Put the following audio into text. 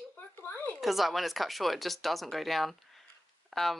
Because like when it's cut short, it just doesn't go down.